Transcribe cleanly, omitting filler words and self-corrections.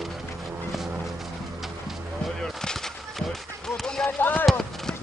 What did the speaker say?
Gut, und jetzt Abschluss.